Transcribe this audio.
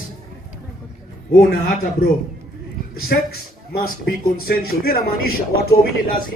Una hata bro. Sex must be consensual. Hiyo inamaanisha watu wawili lazima.